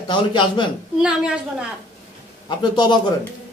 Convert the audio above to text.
তাহলে কি আসবেন? না, আমি আসবো না আর। আপনি তওবা করেন।